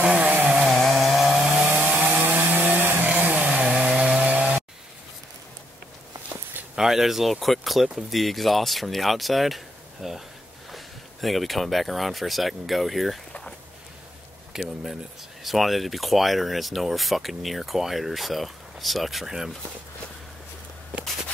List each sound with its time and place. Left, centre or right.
0.0 s chainsaw: right
0.6 s chainsaw: centre
1.9 s chainsaw: right
3.1 s chainsaw: right
6.7 s a man's voice: centre
14.5 s a man's voice: centre